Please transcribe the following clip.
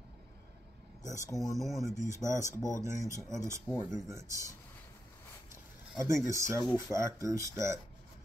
That's going on at these basketball games and other sport events. I think it's several factors that